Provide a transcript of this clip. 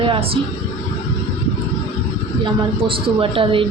আসি। আমার পোস্ত বাটা রেডি।